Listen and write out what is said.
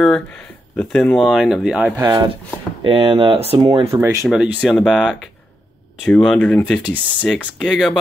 The thin line of the iPad, and some more information about it you see on the back. 256 GB.